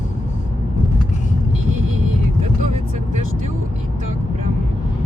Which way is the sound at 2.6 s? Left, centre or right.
Centre.